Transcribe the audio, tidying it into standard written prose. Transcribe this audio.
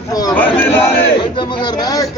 కవితమ్మ గారి.